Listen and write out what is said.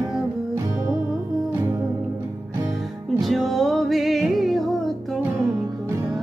अब हो, जो भी हो तुम। खुदा।